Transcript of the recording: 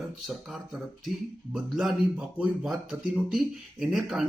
સરકાર તરફથી બદલાની કોઈ વાત થતી નહોતી. એને કારણે.